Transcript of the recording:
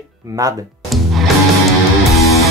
Nada.